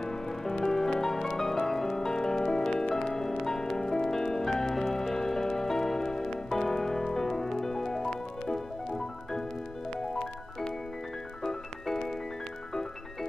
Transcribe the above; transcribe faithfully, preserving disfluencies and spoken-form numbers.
(no speech)